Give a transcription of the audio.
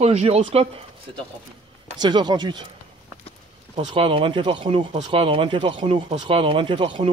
Le gyroscope? 7h38. 7h38. On se croit dans 24 heures chrono, on se croit dans 24 heures chrono, on se croit dans 24 heures chrono.